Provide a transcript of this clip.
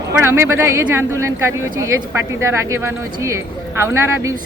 પણ અમે બધા એ જ આંદોલનકારીઓ છીએ, એ જ પાટીદાર આગેવાનો છીએ. આવનારા દિવસો.